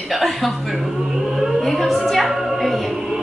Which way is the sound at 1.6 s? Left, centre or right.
Centre.